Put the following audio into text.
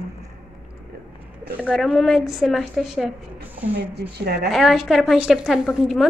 Agora é o momento de ser Masterchef. Com medo de tirar daqui. Eu acho que era pra gente ter botado um pouquinho de manteiga.